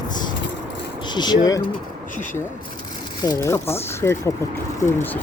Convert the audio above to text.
Şişe. Diğer şişe. Evet. Kapak. Ve kapak. Gördüğünüz.